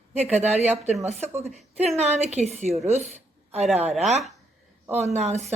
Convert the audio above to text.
Ne kadar yaptırmazsak o tırnağını kesiyoruz ara ara. Ondan sonra.